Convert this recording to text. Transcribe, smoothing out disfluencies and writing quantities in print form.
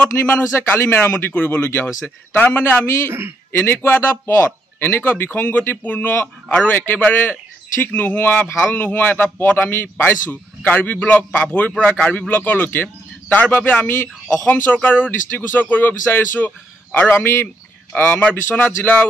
পথ নিৰ্মাণ হৈছে, কালি মেৰামতি কৰিবলগীয়া হৈছে। তাৰ মানে আমি এনেকুৱা এটা পথ, এনেকুৱা বিসংগতিপূৰ্ণ আৰু একেবাৰে ঠিক নোহোৱা, ভাল নোহোৱা এটা পথ আমি পাইছোঁ কাৰ্বি ব্লক পাভৈৰ পৰা কাৰ্বি ব্লকলৈকে। তাৰ বাবে আমি অসম চৰকাৰৰ দৃষ্টিগোচৰ কৰিব বিচাৰিছোঁ আৰু আমি আমাৰ বিশ্বনাথ জিলা।